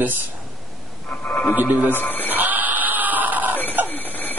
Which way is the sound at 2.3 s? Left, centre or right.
Right.